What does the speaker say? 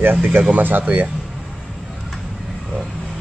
Ya, 3,1 ya.